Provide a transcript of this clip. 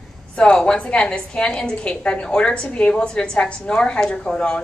So once again, this can indicate that in order to be able to detect norhydrocodone,